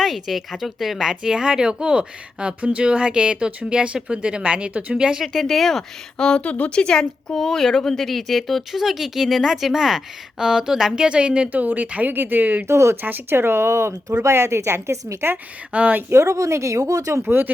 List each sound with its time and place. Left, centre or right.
0.0 s a woman's voice: centre; by 4.9 s right
4.9 s a woman's voice: centre
5.2 s speech: centre
6.1 s a woman's voice: centre
6.4 s a woman's voice: left; by 11.4 s centre
11.4 s speech: right
12.6 s speech: right
13.0 s speech: right
15.7 s speech: right
16.0 s speech: right
17.2 s speech: right